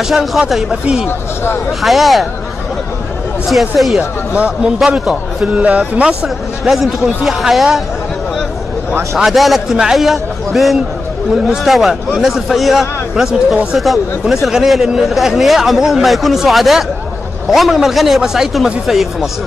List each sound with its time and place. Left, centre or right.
0.1 s speech: centre
1.0 s speech: left
1.7 s speech: centre
3.4 s speech: centre
4.3 s speech: centre
5.4 s speech: centre
6.2 s speech: centre
9.1 s speech: centre